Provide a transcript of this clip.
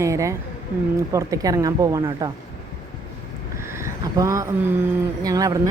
നേരെ പുറത്തേക്ക് ഇറങ്ങാൻ പോവാണ് കേട്ടോ. അപ്പോൾ ഞങ്ങൾ അവിടുന്ന്.